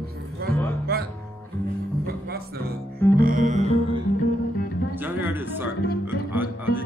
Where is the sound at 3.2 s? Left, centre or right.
Right.